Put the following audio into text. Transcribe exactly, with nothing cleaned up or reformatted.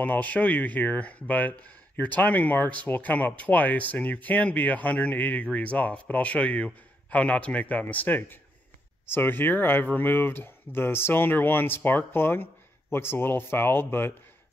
And I'll show you here, but your timing marks will come up twice and you can be a hundred eighty degrees off, but I'll show you how not to make that mistake. So here I've removed the cylinder one spark plug. Looks a little fouled, but